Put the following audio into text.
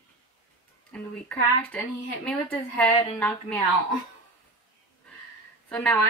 And we crashed and he hit me with his head and knocked me out. So now